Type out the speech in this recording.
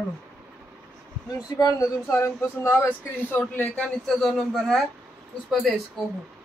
जुणसी बाहण ने जुणसा रंग पसंद आवे, स्क्रीनशॉट लेकर नीचे जो नंबर है उस पर दे सको हो।